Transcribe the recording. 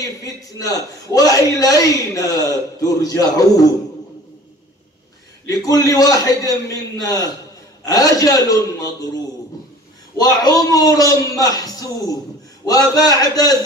فتنة وإلينا ترجعون. لكل واحد منا أجل مضروب وعمر محسوب، وبعد.